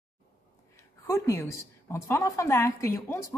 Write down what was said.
Goed nieuws, want vanaf vandaag kun je ons